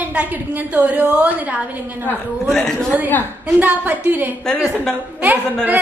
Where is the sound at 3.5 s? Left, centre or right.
Right.